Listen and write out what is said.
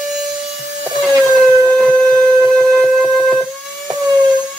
(no speech)